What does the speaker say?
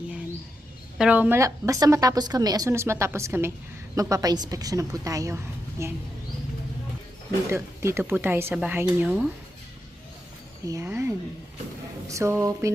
Ayan. Pero basta matapos kami, as soon as matapos kami, magpapa-inspection na po tayo. Ayan. Dito po tayo sa bahay nyo. Ayan. So,